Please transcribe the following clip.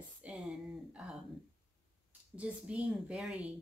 And just being very